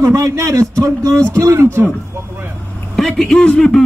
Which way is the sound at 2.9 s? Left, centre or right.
Centre.